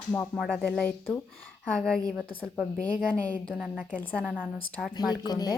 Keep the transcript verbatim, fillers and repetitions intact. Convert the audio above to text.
Mop ಮಾಡೋದೆಲ್ಲ ಇತ್ತು. ಹಾಗಾಗಿ ಇವತ್ತು ಸ್ವಲ್ಪ ಬೇಗನೆ ಎದ್ದು ನನ್ನ ಕೆಲಸನ ನಾನು ಸ್ಟಾರ್ಟ್ ಮಾಡಿಕೊಂಡೆ.